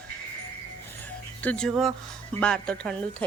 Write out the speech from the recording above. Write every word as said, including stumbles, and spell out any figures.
તો જુઓ, બહાર તો ઠંડુ થઈ.